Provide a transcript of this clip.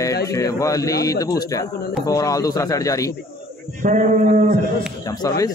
Waleed booster. 4 all, दूसरा set जारी। Jump service.